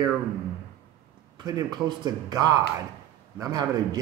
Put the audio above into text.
Putting him close to God. And I'm having a